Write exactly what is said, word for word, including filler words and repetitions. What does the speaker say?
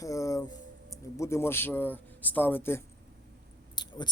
Е, Будемо ж е, ставити.